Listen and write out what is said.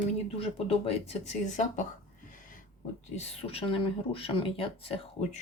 Мені дуже подобається цей запах. От із сушеними грушами я це хочу.